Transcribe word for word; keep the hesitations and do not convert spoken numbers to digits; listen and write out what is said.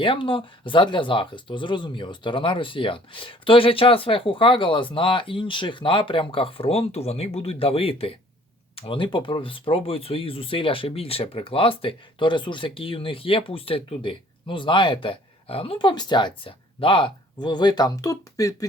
Таємно задля захисту, зрозуміло, сторона росіян. В той же час Феху Хагалаз на інших напрямках фронту вони будуть давити. Вони спробують свої зусилля ще більше прикласти, то ресурс, який у них є, пустять туди. Ну, знаєте, ну, помстяться. Да? Ви, ви там тут під,